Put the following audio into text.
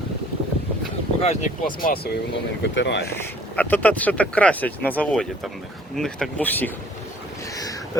Багажник пластмасовий, воно ним витирає. А то так ще так красять на заводі там в них. У них так у всіх.